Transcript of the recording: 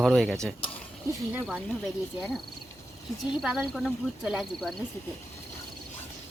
ঘর হয়ে গেছে। কি সুন্দর গন্ধ বেরিয়েছে জানো, খিচুড়ি পাগল কোনো ভূত চলে আসবে গন্ধ শুকে।